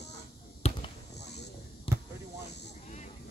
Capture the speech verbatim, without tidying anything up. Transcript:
Thirty-one.